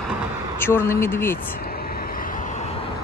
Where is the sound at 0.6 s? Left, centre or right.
Centre.